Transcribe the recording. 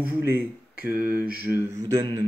Vous voulez que je vous donne